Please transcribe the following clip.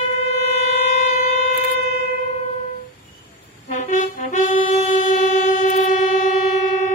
(no speech)